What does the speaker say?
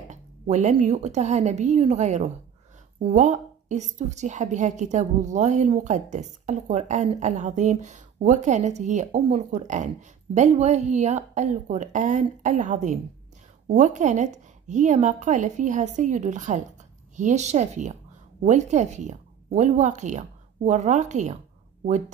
ولم يؤتها نبي غيره، واستفتح بها كتاب الله المقدس القرآن العظيم، وكانت هي أم القرآن، بل وهي القرآن العظيم، وكانت هي ما قال فيها سيد الخلق، هي الشافية والكافية والواقية والراقية.